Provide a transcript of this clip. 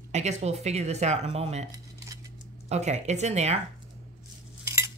I guess we'll figure this out in a moment. Okay, it's in there.